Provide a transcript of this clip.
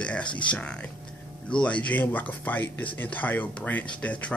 Actually shine. It look like Jam like a fight this entire branch that